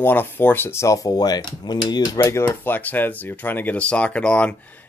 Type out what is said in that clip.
Want to force itself away. When you use regular flex heads, you're trying to get a socket on.